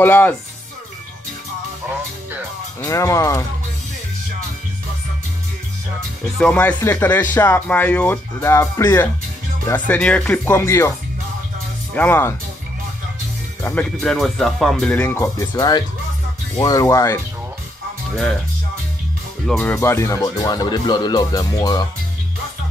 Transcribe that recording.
Dollars. Yeah, man. You see how my selector they sharp, my youth. They play. They send your clip come give you. Yeah, man. I make people know it's a family link up this, right? Worldwide. Yeah. We love everybody, you know, but the one with the blood, we love them more.